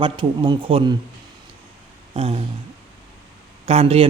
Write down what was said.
วัตถุมงคล การเรียน